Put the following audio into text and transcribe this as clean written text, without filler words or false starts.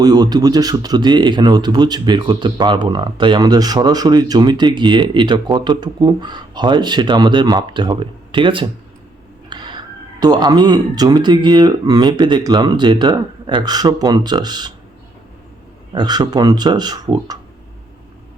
ওই অতিভুজের সূত্র দিয়ে এখানে অতিভুজ বের করতে পারবো না। তাই আমাদের সরাসরি জমিতে গিয়ে এটা কতটুকু হয় সেটা আমাদের মাপতে হবে, ঠিক আছে? তো আমি জমিতে গিয়ে মেপে দেখলাম যে এটা 150 ফুট।